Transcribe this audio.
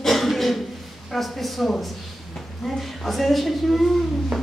Para as pessoas, né? Às vezes a gente não.